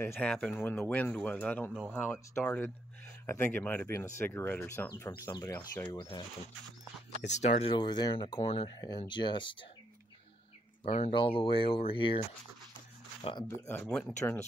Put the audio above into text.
It happened when the wind was. I don't know how it started. I think it might have been a cigarette or something from somebody. I'll show you what happened. It started over there in the corner and just burned all the way over here. I went and turned the